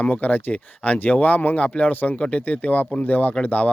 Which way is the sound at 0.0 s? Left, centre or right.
Left.